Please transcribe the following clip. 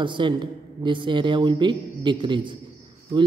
This area will be decreased. We'll